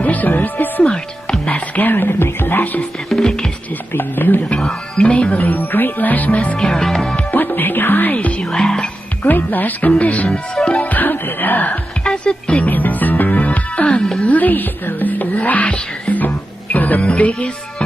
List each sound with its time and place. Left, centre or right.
0.0 s music: left
1.4 s speech: left
3.1 s speech: centre
3.9 s speech: left
4.6 s music: centre
5.1 s music: left; by 7.2 s centre
7.2 s music: left
8.5 s music: centre
9.3 s music: left
10.3 s speech: centre
10.9 s music: left
12.0 s speech: centre
12.7 s music: left